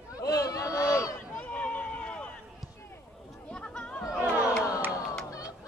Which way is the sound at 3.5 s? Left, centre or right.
Centre.